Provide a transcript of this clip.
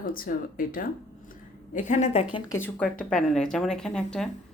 হচ্ছে এটা। এখানে দেখেন কিছু কয়েকটা প্যানেল, যেমন এখানে একটা।